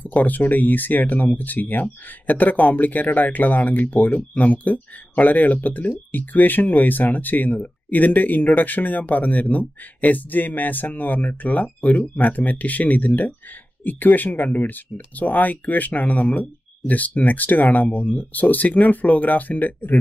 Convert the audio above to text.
കുറച്ചുകൂടെ ഈസി ആയിട്ട് നമുക്ക് ചെയ്യാം. എത്ര കോംപ്ലിക്കേറ്റഡ് ആയിട്ടുള്ളതാണെങ്കിൽ പോലും നമുക്ക് വളരെ എളുപ്പത്തിൽ ഇക്വേഷൻ വൈസ് ആണ് ചെയ്യുന്നത്. ഇതിന്റെ ഇൻട്രൊഡക്ഷനിൽ ഞാൻ പറഞ്ഞിരുന്നു, SJ Mason എന്ന് പറഞ്ഞിട്ടുള്ള ഒരു മാത്തമാറ്റീഷ്യൻ ഇതിന്റെ ഇക്വേഷൻ കണ്ടുപിടിച്ചിട്ടുണ്ട്. സോ ആ ഇക്വേഷനാണ് നമ്മൾ ജസ്റ്റ് നെക്സ്റ്റ് കാണാൻ പോകുന്നത്. So signal flow ഗ്രാഫിന്റെ